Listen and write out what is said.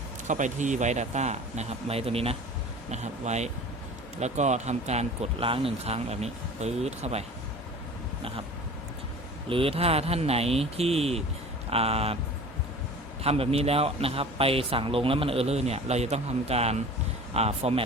เข้าไปที่ wipe data นะครับ ไว้ตัวนี้นะ นะครับ ไว้ แล้วก็ทำการกดล้างหนึ่งครั้งแบบนี้ปื๊ดเข้าไป นะครับ หรือถ้าท่านไหนที่ ทำแบบนี้แล้วนะครับ ไปสั่งลงแล้วมัน error เนี่ย เราจะต้องทำการformat.